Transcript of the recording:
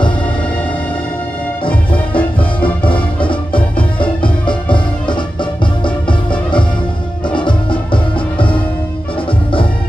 (no speech)